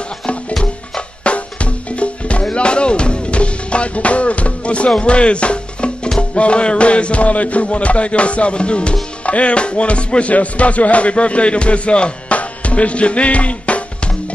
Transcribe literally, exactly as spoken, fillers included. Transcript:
Hey, Lotto, Michael Irvin. What's up, Riz? My man Riz and all that crew want to thank them for stopping through. And want to wish a special happy birthday to Miss uh, Miss Janine.